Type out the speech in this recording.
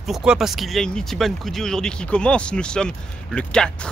Pourquoi? Parce qu'il y a une Ichiban Kuji aujourd'hui qui commence. Nous sommes le 4.